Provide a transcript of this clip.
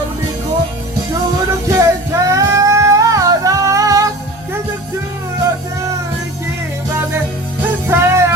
우리 곧 요렇게 살아. 계속 줄어들기만 해.